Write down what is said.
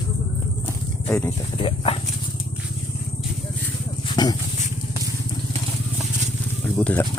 Ay, dito sa diya. Palbuto sa.